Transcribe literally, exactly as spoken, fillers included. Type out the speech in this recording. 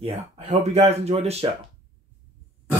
Yeah, I hope you guys enjoyed the show.